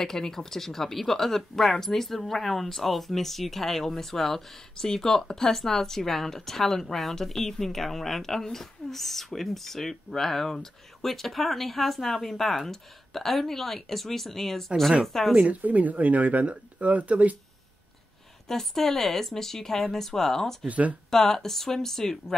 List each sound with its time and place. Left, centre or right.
0.0 s speech: centre
15.3 s speech: right
18.5 s speech: centre
20.6 s speech: right
21.1 s speech: centre